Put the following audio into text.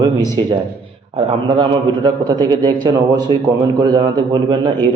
মিশে যায়। আর আপনারা আমার ভিডিওটা কোথা থেকে দেখছেন অবশ্যই কমেন্ট করে জানাতে ভুলবেন না। এই।